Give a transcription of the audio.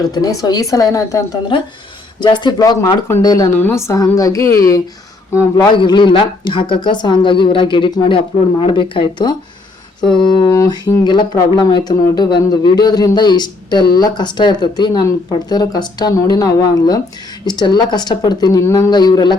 ಇರ್ತೀನಿ. ಸೊ ಈ ಸಲ ಏನಾಯ್ತು ಅಂತಂದ್ರೆ ಜಾಸ್ತಿ ಬ್ಲಾಗ್ ಮಾಡ್ಕೊಂಡೇ ಇಲ್ಲ ನಾನು. ಸೊ ಹಾಗಾಗಿ ಬ್ಲಾಗ್ ಇರಲಿಲ್ಲ ಹಾಕಕ್ಕೆ. ಸೊ ಹಾಗಾಗಿ ಊರಾಗ ಎಡಿಟ್ ಮಾಡಿ ಅಪ್ಲೋಡ್ ಮಾಡಬೇಕಾಯ್ತು. ಸೊ ಹೀಗೆಲ್ಲ ಪ್ರಾಬ್ಲಮ್ ಆಯಿತು ನೋಡಿರಿ. ಒಂದು ವೀಡಿಯೋದ್ರಿಂದ ಇಷ್ಟೆಲ್ಲ ಕಷ್ಟ ಇರ್ತೈತಿ. ನಾನು ಪಡ್ತಿರೋ ಕಷ್ಟ ನೋಡಿ ನಾ ಅವ್ವ ಅಂದ್ಲು, ಇಷ್ಟೆಲ್ಲ ಕಷ್ಟಪಡ್ತೀನಿ ನಿನ್ನಂಗೆ ಇವರೆಲ್ಲ.